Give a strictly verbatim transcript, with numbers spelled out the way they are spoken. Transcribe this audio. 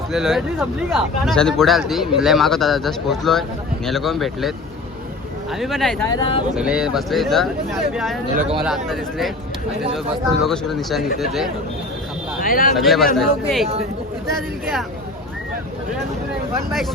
बसलेलो आहे. निशाणी पुढे आलती, मी लय मागत आता जस्ट पोहोचलोय. नेलोकम भेटलेत. आम्ही पण आहे. सगळे बसले इथं. हे लोक मला आत्ता दिसले आणि त्यांच्यावर बसले. बघू शकतो, निशाणी इथेच आहे. सगळे बसले.